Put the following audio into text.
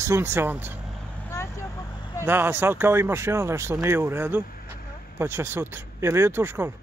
Sunce onda. Znači oko 5. Da, a sad kao i mašina nešto nije u redu, pa će sutra. Jel idete u školu?